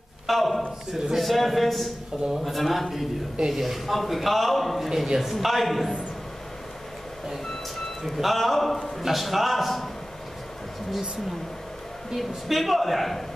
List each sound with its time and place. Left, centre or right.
0.3 s a man's voice: centre
3.3 s a man's voice: centre
3.6 s a man's voice: centre
4.8 s a man's voice: centre
5.3 s a man's voice: centre
8.2 s a man's voice: centre
12.2 s a man's voice: centre